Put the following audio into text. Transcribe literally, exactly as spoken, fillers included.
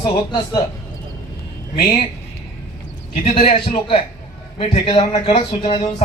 असं होत नसतं. मी कितीतरी असे लोक आहे, मी ठेकेदारांना कडक सूचना देऊन.